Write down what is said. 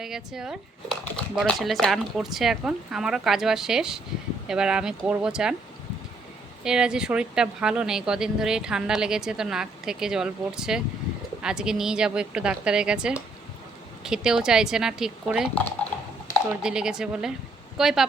হয়ে গেছে ওর। বড় ছেলে চান করছে এখন, আমারও কাজ বাজ শেষ, এবার আমি করব চান। এর আজ শরীরটা ভালো নেই, কদিন ধরেই ঠান্ডা লেগেছে, তো নাক থেকে জল পড়ছে। আজকে নিয়ে যাব একটু ডাক্তারের কাছে। খেতেও চাইছে না ঠিক করে, সর্দি লেগেছে বলে। কই?